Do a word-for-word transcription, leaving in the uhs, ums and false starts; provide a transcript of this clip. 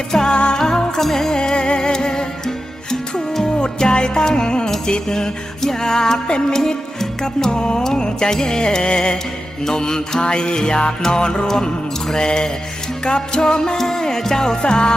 สาวขแม ทูดใจตั้งจิต อยากเป็นมิตรกับน้องจะแย่ หนุ่มไทยอยากนอนร่วมแคร กับชมแม่เจ้าสาว